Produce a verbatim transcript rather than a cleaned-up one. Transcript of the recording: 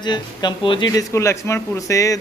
Composite school Lakshmanpur से।